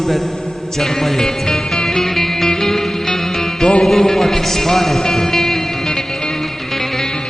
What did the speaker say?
Gurbet canıma yetti. Doğduğuma pişman etti.